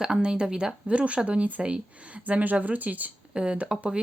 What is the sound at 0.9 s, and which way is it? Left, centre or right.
Speech, right.